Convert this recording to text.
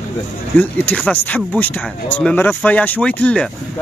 Itixḍa s tḥebbuct ɛad. Tsemma mara tfaya cwayt lla.